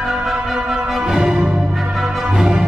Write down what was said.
(no speech)